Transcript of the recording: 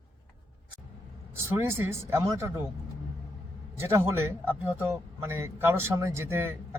Psoriasis এমন একটা রোগ যেটা হলে আপনি হয়তো মানে কারোর সামনে যেতে।